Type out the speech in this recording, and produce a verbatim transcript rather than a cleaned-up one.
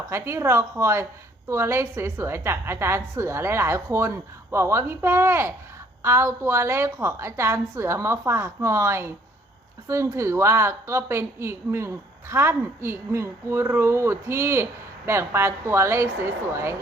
ใครที่รอคอยตัวเลขสวยๆจากอาจารย์เสือหลายๆ คน บอกว่าพี่เป้ เอาตัวเลขของอาจารย์เสือมาฝากหน่อย ซึ่งถือว่าก็เป็นอีกหนึ่งท่านอีกหนึ่งกูรูที่แบ่งปันตัวเลขสวยๆ